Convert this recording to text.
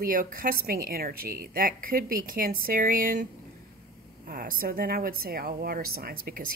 Leo cusping energy. That could be Cancerian. So then I would say all water signs, because